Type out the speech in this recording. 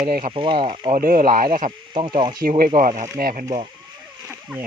เลยครับ เพราะว่าออเดอร์หลายแล้วครับ ต้องจองคิวไว้ก่อนครับ แม่เพิ่นบอก นี่